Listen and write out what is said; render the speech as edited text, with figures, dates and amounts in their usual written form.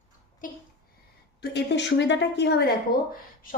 ঠিক? তো এতে সুবিধাটা কি হবে দেখো।